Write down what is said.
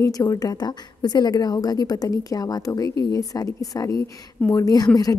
छोड़ रहा था। उसे लग रहा होगा कि पता नहीं क्या बात हो गई कि ये सारी की सारी मोरनियाँ मेरा।